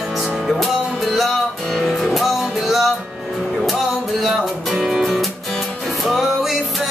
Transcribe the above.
It won't be long, it won't be long, it won't be long before we.